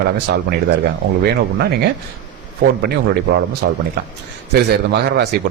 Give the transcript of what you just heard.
எல்லாமே சால்வ் பண்ணிட்டு தான் இருக்காங்க. உங்களுக்கு வேணும் அப்படின்னா நீங்கள் ஃபோன் பண்ணி உங்களுடைய ப்ராப்ளமை சால்வ் பண்ணிக்கலாம். சரி சார், இந்த மகர ராசியை.